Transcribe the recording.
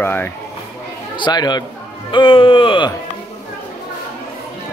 Side hug. Ugh.